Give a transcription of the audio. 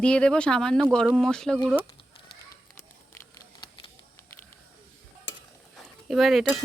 দিয়ে দেবো সামান্য গরম মশলা গুঁড়ো। এবার এটা